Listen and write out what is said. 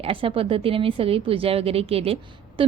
अशा पद्धतीने मी सगळी पूजा वगैरे केली.